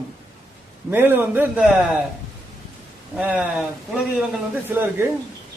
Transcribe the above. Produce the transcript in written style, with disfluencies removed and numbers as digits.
மேலும் வந்து இந்த குலதெய்வங்கள் வந்து சிலருக்கு.